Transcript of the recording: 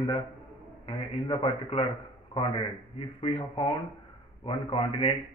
In the particular continent. If we have found one continent.